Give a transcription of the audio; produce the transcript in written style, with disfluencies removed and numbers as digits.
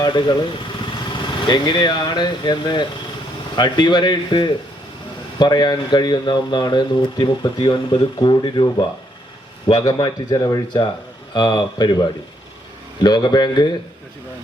നിലപാടുകൾ എങ്ങനെയാണ് എന്ന് അടിവരയിട്ട് പറയാൻ കഴിയുന്ന ഒന്നാണ് 139 കോടി രൂപ വകമാറ്റി ചെലവഴിച്ച ആ പരിപാടി. ലോകബാങ്ക്.